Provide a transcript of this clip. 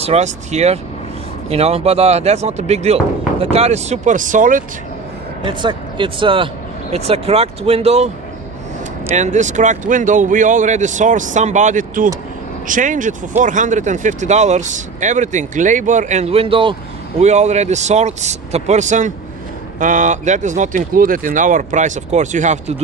Rust here, you know, but that's not a big deal. The car is super solid. It's a cracked window, and this cracked window we already sourced somebody to change it for $450. Everything, labor and window, we already sourced the person. That is not included in our price, of course. You have to do.